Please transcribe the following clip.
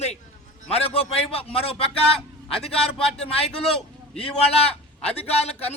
మరో పక్క అధికార పార్టీ నాయకులు ఇవాళ అధికారులకు.